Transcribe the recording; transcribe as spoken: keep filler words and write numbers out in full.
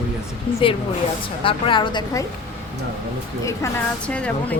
দেড় ভরি। আচ্ছা, তারপরে আরো দেখাই। এখানে আছে যেমন।